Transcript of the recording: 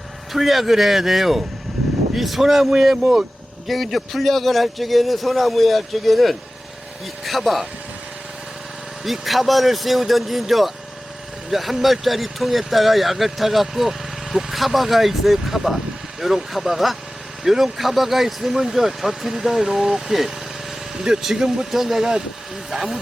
풀약을 해야 돼요. 이 소나무에 뭐 이게 이제 풀약을 할 적에는, 소나무에 할 적에는 이 카바를 세우던지 이제 한 말짜리 통에다가 약을 타갖고 그 카바가 있어요. 카바. 요런 카바가 있으면 저틀이다 이렇게 이제 지금부터 내가 이 나무.